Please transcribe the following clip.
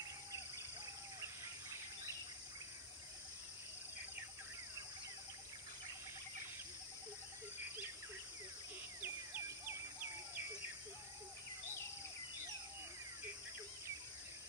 (no speech)